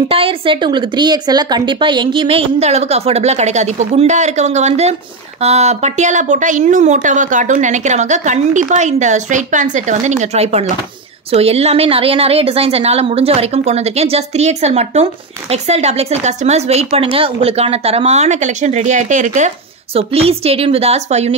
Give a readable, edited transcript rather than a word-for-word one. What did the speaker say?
Entire set உங்களுக்கு 3XL கண்டிப்பாக எங்கேயுமே இந்த அளவுக்கு அஃபோர்டபுளாக கிடைக்காது. இப்போ குண்டா இருக்கவங்க வந்து பட்டியாலா போட்டால் இன்னும் மோட்டாவாக காட்டும்னு நினைக்கிறவங்க கண்டிப்பாக இந்த ஸ்ட்ரைட் பேண்ட் செட்டை வந்து நீங்கள் ட்ரை பண்ணலாம். ஸோ எல்லாமே நிறைய நிறைய டிசைன்ஸ் என்னால் முடிஞ்ச வரைக்கும் கொண்டு வந்திருக்கேன். ஜஸ்ட் 3XL மட்டும். XL, XXL customers wait பண்ணுங்க, உங்களுக்கான தரமான கலெக்ஷன் ரெடி ஆகிட்டே இருக்கு. So please stay tuned with us for unique.